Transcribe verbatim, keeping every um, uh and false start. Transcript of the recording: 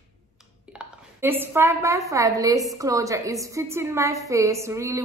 Yeah. This five by five lace closure is fitting my face really